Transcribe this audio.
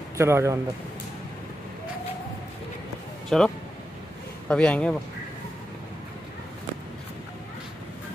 चलो आ जाओ अंदर, चलो अभी आएंगे।